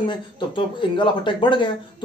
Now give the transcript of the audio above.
में, तब तो angle of attack बढ़ गया। तो।